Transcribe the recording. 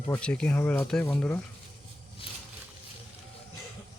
পর চেকিং হবে রাতে বন্ধুরা।